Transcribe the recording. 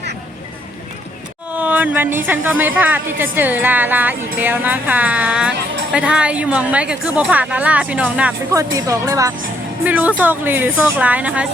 คนวันนี้ฉันก็ไม่พลาดที่จะเจอลาลาอีกแล้วนะคะ ไปทายอยู่หมองไหนก็คือบ่ผ่านลาลาพี่น้องนะเป็นคนตีบอกเลยว่า ไม่รู้โชคดีหรือโชคร้ายนะคะ